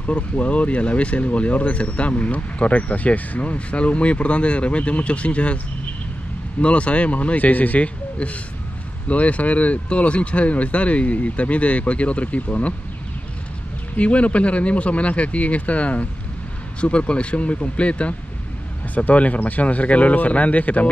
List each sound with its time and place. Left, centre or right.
0.0 s speech: left
6.6 s speech: left
13.9 s speech: left